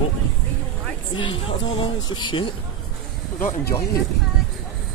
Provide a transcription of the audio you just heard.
I don't know, it's just shit. I don't enjoy it.